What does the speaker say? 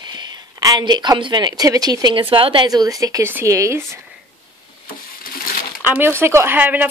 And it comes with an activity thing as well. There's all the stickers to use. And we also got her another